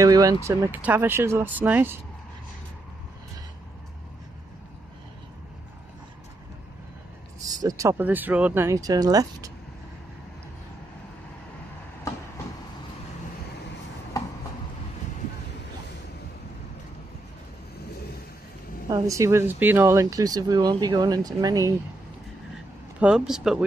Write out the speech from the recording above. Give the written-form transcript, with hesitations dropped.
We went to McTavish's last night. It's the top of this road, now you turn left. Obviously, with us being all-inclusive, we won't be going into many pubs, but we